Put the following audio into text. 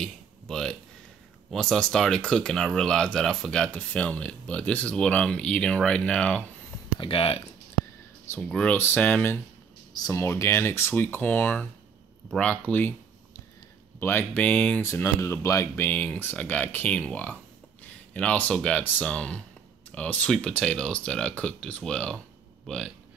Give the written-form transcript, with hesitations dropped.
But once I started cooking, I realized that I forgot to film it. But this is what I'm eating right now. I got some grilled salmon, some organic sweet corn, broccoli, black beans, and under the black beans, I got quinoa. And I also got some sweet potatoes that I cooked as well. But